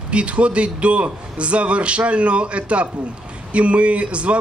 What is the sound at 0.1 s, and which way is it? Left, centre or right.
A man's voice, right.